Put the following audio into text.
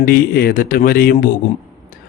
ഏതറ്റം വരെയും പോകും.